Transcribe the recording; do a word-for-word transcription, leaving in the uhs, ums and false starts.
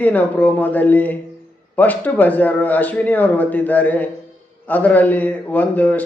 ದಿನ ಪ್ರೋಮೋದಲ್ಲಿ first buzzer Ashwini ಅವರು ಒತ್ತಿದ್ದಾರೆ. ಅದರಲ್ಲಿ ಒಂದು.